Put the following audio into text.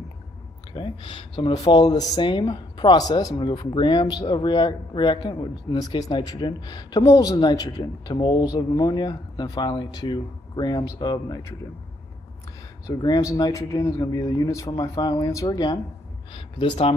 Okay, so I'm going to follow the same process. I'm going to go from grams of reactant, in this case nitrogen, to moles of nitrogen, to moles of ammonia, then finally to grams of nitrogen. So grams of nitrogen is going to be the units for my final answer again. But this time